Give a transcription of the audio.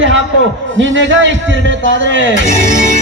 ಹಾಕು. ನಿನಗ ಇಷ್ಟಿರ್ಬೇಕಾದ್ರೆ.